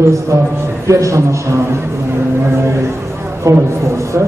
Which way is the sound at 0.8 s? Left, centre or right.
Right.